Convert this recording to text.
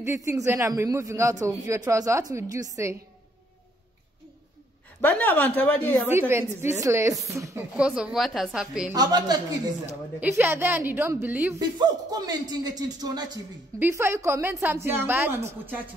These things when I'm removing out of your trouser, what would you say? Banne abantu abali eyo He's even abatakkiriza. Speechless because of what has happened. Abatakkiriza. If you are there and you don't believe, Before okucommentinga ekintu kyonna kibi, before you comment something bad, jangu wano ku church.